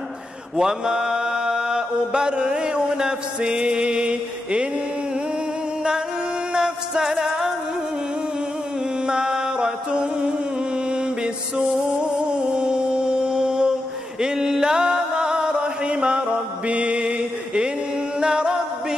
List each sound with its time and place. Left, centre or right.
0.6 s mantra: centre
6.5 s music: centre
9.0 s music: right
12.3 s music: right
18.2 s a capella: right